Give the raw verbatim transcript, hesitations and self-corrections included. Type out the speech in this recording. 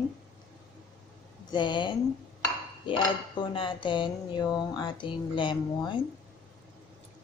Then, i-add po natin yung ating lemon.